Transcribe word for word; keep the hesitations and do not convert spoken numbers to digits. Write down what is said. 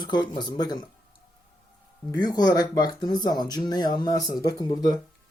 Korkmasın. Bakın, büyük olarak baktığınız zaman cümleyi anlarsınız. Bakın burada.